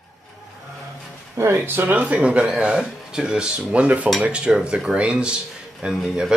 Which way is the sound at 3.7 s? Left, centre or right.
Right.